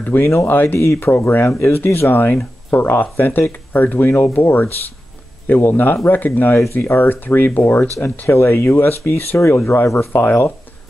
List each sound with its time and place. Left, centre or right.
0.0 s speech: left